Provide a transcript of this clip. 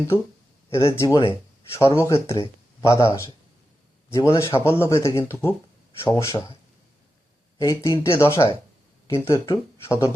কিন্তু এদের জীবনে সর্বক্ষেত্রে বাধা আসে, জীবনে সাফল্য পেতে কিন্তু খুব সমস্যা হয়। এই তিনটে দশায় কিন্তু একটু সতর্ক।